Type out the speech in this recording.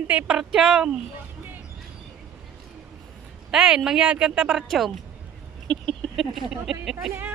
Ti percom. Ten, mangyayad kan ta percom.